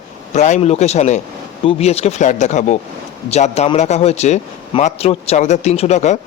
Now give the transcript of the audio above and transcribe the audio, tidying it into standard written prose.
Prime লোকেশানে 2 BHK flat দেখাবো, যার দাম রাখা হয়েছে মাত্র 4300 টাকা।